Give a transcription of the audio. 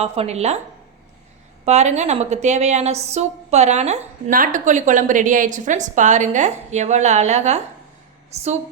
Of பண்ணிடலாம். பாருங்கள், நமக்கு தேவையான சூப்பரான நாட்டுக்கோழி குழம்பு ரெடி ஆயிடுச்சு ஃப்ரெண்ட்ஸ். பாருங்கள் எவ்வளோ அழகாக.